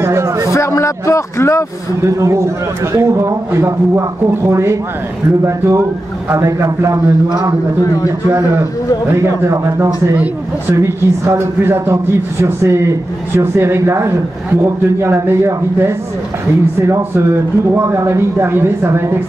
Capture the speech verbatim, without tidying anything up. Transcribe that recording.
Ferme la porte, l'off. De nouveau au vent et va pouvoir contrôler le bateau avec la flamme noire, le bateau des Virtual Régateurs. Maintenant, c'est celui qui sera le plus attentif sur ses, sur ses réglages pour obtenir la meilleure vitesse. Et il s'élance tout droit vers la ligne d'arrivée. Ça va être